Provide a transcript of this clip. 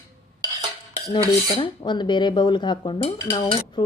ನೋಡಿ, ಈ ಥರ ಒಂದು ಬೇರೆ ಬೌಲ್ಗೆ ಹಾಕ್ಕೊಂಡು ನಾವು.